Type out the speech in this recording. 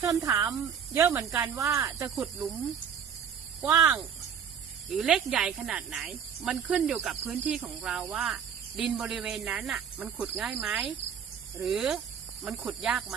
คำถามเยอะเหมือนกันว่าจะขุดหลุม กว้าง หรือเล็กใหญ่ขนาดไหน มันขึ้นอยู่กับพื้นที่ของเราว่า ดินบริเวณนั้นอ่ะ มันขุดง่ายไหม หรือมันขุดยากไหม